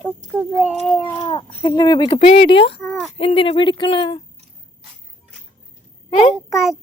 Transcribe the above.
എന്റെ ബേബിക്ക് പേടിയാ? എന്തിനാ പേടിക്കണ?